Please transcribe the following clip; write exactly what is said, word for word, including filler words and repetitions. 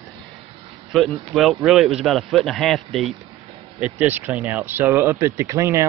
Foot and, well, really it was about a foot and a half deep at this clean out. So up at the clean out.